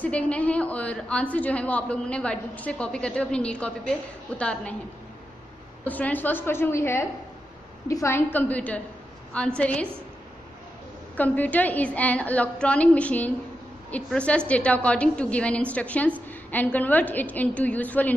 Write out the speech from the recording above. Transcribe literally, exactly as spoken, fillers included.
से देखने हैं और आंसर जो है वो आप लोगों ने वाइट बोर्ड से कॉपी करते हुए अपनी नीट कॉपी पे उतारने हैं। Students, first question we have, define computer. Answer is, computer is an electronic machine. It processes data according to given instructions and convert it into useful.